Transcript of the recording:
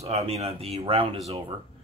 I mean, the round is over.